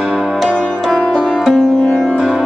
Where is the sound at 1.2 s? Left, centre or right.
Centre.